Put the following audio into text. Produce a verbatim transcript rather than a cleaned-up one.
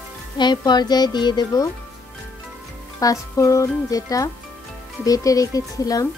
এই পর্যায়ে দিয়ে দেব পাঁচফোড়ন, যেটা বেটে রেখেছিলাম।